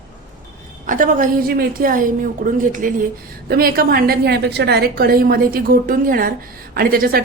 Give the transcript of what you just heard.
आता बघा, ही जी मेथी आहे मी उकडून घेतलेली आहे, तर मी एका भांड्यात घेण्यापेक्षा डायरेक्ट कढईमध्ये ती घोटून घेणार आणि त्याच्यासाठी.